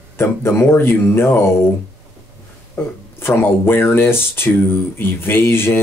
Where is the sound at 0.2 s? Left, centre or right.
Left.